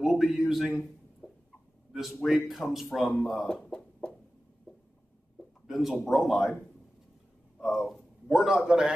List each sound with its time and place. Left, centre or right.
0.0 s a sound: centre
0.5 s speech: centre
1.9 s speech: centre
3.6 s a sound: centre
5.7 s speech: centre
7.6 s speech: centre
8.4 s a man's voice: centre